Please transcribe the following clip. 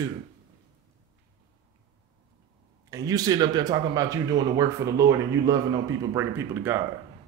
And you sitting up there talking about you doing the work for the Lord and you loving on people, bringing people to God.